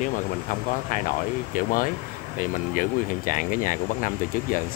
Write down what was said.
Nếu mà mình không có thay đổi kiểu mới thì mình giữ nguyên hiện trạng cái nhà của bác Năm từ trước giờ.